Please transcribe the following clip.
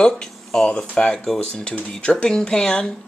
Cooked, all the fat goes into the dripping pan.